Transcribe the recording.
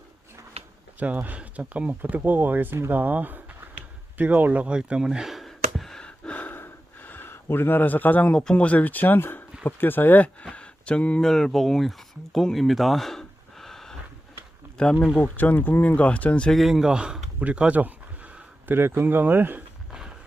자, 잠깐만 버텨보고 가겠습니다. 비가 올라가기 때문에. 우리나라에서 가장 높은 곳에 위치한 법계사의 적멸보궁입니다. 대한민국 전 국민과 전 세계인과 우리 가족들의 건강을